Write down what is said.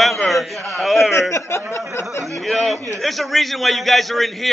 However, you know, there's a reason why you guys are in here.